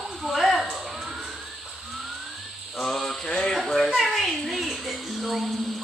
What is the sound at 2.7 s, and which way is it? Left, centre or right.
Mantra, centre.